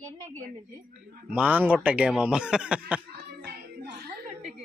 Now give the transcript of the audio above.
என்ன கேம் இது? மாங்கொட்டை கேமாமா.